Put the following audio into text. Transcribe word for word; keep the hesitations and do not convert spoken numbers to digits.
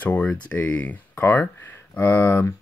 towards a car. Um,